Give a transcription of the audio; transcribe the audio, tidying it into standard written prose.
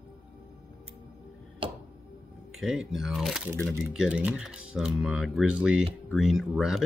Okay, now we're going to be getting some Grizzly Green Rabbit.